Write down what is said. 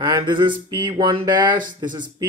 And this is P1 dash, this is P.